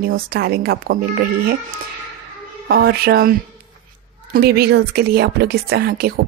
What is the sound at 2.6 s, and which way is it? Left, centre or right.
Speech, right.